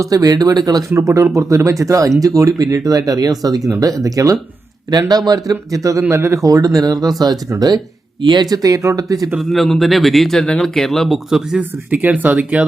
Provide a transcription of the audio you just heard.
ദിവസത്തെ world wide collection റിപ്പോർട്ടുകൾ പുറത്തുവരുമ്പോൾ ചിത്രം 5 കോടി പിന്നിട്ടതായിട്ട് അറിയാൻ സാധിക്കുന്നുണ്ട്. എന്തൊക്കെയാണ് രണ്ടാം വാരത്തിലും ചിത്രത്തിന് നല്ലൊരു ഹോൾഡ് നിലനിർത്താൻ സാധിച്ചിട്ടുണ്ട്. ഈ ആഴ്ച തിയേറ്ററോട്ടെത്തിയ ചിത്രത്തിന്റെ ഒന്നും തന്നെ വലിയ ചലനങ്ങൾ കേരള ബോക്സ് ഓഫീസിൽ സൃഷ്ടിക്കാൻ സാധിക്കാതെ.